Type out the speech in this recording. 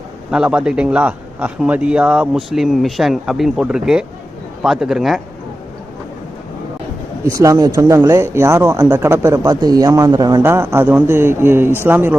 நல்லா பார்த்துக்கிட்டிங்களா? அஹ்மதியா முஸ்லீம் மிஷன் அப்படின்னு போட்டிருக்கு, பார்த்துக்கிறங்க. இஸ்லாமிய சொந்தங்களே, யாரும் அந்த கடைப்பேரை பார்த்து ஏமாந்துட வேண்டாம். அது வந்து இஸ்லாமியர்களோட.